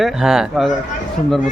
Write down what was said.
হ্যাঁ। সুন্দর।